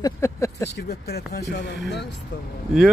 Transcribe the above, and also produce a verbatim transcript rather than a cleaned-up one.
Tekshirib beradigan shu odamda. Yo'q.